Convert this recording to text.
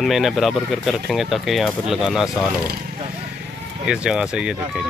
में इन्हें बराबर करके रखेंगे ताकि यहाँ पर लगाना आसान हो। इस जगह से ये देखें।